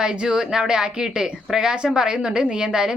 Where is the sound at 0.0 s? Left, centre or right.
Centre.